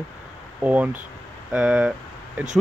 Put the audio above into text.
Und entschuldigt.